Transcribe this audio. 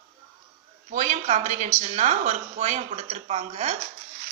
Poem காம்ப்ரிஹென்ஷன்னா ஒரு poem கொடுத்துருப்பாங்க.